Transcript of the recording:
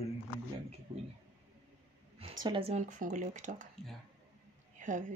Ulinifungulia nikikuja. So lazima nikufungulie ukitoka. Yeah. You have.